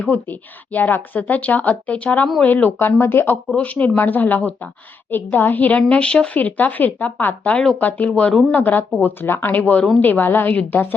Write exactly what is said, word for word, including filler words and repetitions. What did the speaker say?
होते. या राक्षसाच्या अत्याचारामुळे लोकांमध्ये आक्रोश निर्माण झाला होता. एकदा हिरण्याक्ष फिरता फिरता पाताळ लोकातील वरुण नगरात पोहोचला आणि वरुण देवाला युद्धासाठी.